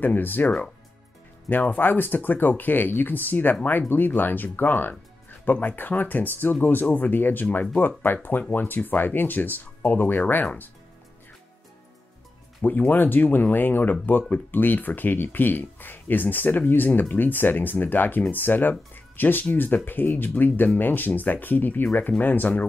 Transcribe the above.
Them to 0. Now, if I was to click OK, you can see that my bleed lines are gone, but my content still goes over the edge of my book by 0.125 inches all the way around. What you want to do when laying out a book with bleed for KDP is, instead of using the bleed settings in the document setup, just use the page bleed dimensions that KDP recommends on their